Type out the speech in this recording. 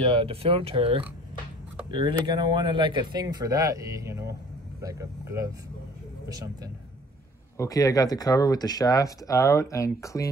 The filter, you're really gonna want like a thing for that, you know, like a glove or something. Okay, I got the cover with the shaft out and clean.